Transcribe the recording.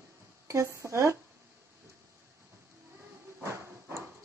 كاس صغير.